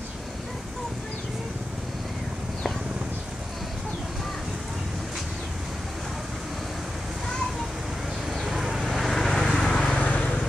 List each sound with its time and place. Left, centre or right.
8.5 s vehicle: centre
8.8 s vehicle: centre
9.7 s vehicle: left
9.9 s vehicle: left